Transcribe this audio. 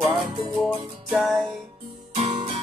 ความกังวลใจ